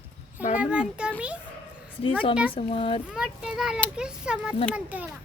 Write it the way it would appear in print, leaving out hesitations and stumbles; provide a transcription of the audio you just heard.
ह्याला म्हणतो मी. श्री स्वामी समर्थ. मोठं झालं की समर्थ म्हणतो ह्याला.